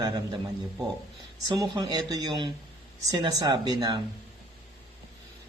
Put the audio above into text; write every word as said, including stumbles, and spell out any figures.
Nararamdaman niyo po. So mukhang ito yung sinasabi na.